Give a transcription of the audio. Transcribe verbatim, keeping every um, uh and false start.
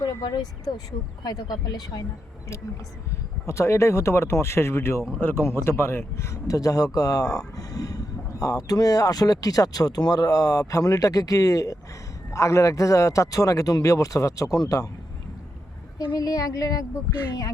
করে বড় হয়েছি তো সুখ হয়তো কপালে সয় না, এরকম কিছু। আচ্ছা, এটাই হতে পারে তোমার শেষ ভিডিও, এরকম হতে পারে। তো যাই হোক, আহ, আহ, তুমি আসলে কি চাচ্ছ? তোমার ফ্যামিলিটাকে কি আগলে রাখতে চা- চাচ্ছ নাকি তুমি বিয়ে বসতে চাচ্ছ, কোনটা? ফ্যামিলি আগলে রাখবো কি?